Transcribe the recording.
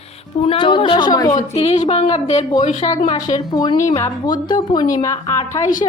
পূর্ণাঙ্গ 1432 বঙ্গাব্দের বৈশাখ মাসের পূর্ণিমা বুদ্ধ পূর্ণিমা 28শে।